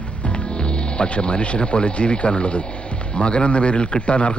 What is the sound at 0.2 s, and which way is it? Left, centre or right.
Speech, left.